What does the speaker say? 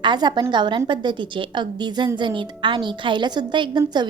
आज आपण गावरान पद्धतीचे अगदी झणझणीत आणि खायला सुद्धा एकदम चवी.